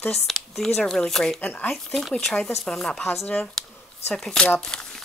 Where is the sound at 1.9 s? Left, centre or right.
Centre.